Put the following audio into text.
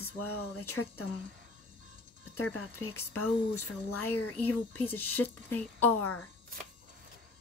As well. They tricked them. But they're about to be exposed for the liar, evil piece of shit that they are.